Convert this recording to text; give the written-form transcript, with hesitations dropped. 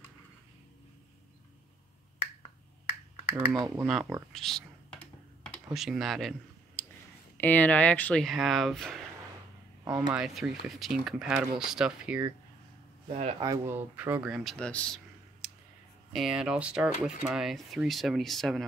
The remote will not work, just pushing that in. And I actually have all my 315 compatible stuff here that I will program to this. And I'll start with my 377.